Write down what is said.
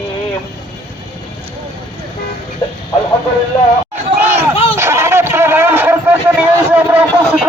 আলহামদুলিল্লাহ। শুধুমাত্র বায়ন সরকারকে নিয়ে এসে আমরা উপস্থিত।